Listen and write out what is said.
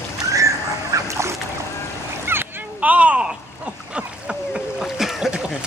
Oh!